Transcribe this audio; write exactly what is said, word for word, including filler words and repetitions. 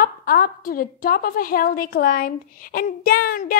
Up, up to the top of a hill they climbed, and down, down.